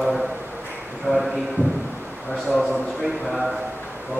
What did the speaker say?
To try to keep ourselves on the straight path.